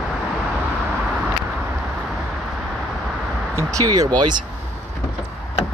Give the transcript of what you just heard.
Interior wise,